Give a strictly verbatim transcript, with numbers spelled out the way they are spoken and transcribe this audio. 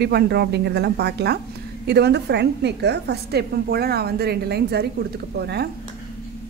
எப்படி பண்ணுறோம் அப்படிங்கிறதெல்லாம் பார்க்கலாம். இது வந்து front neck. First எப்பவும் போல் நான் வந்து ரெண்டு லைன் ஜரி கொடுத்துக்க போகிறேன்.